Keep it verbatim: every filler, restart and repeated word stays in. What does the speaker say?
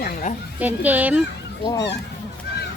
อย่างละ เล่นเกม โอ้